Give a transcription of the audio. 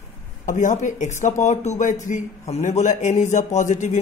अब यहाँ पे x का पावर 2/3, हमने बोला n is a positive.